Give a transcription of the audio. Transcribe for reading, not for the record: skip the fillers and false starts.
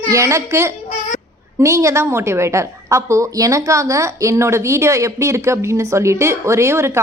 எனக்கு நீங்கள் தான் மோட்டிவேட்டர். அப்போது எனக்காக என்னோடய வீடியோ எப்படி இருக்குது அப்படின்னு சொல்லிட்டு ஒரே ஒரு